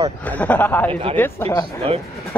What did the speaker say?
Is it this? No.